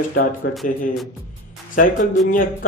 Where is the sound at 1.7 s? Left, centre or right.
Left.